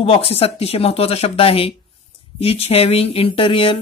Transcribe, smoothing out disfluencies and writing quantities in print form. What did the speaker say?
Boxes अतिशय महत्वाचा शब्द आहे. Each having interior.